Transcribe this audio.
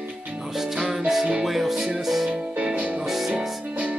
Nor stands in the way of sinners, nor sits.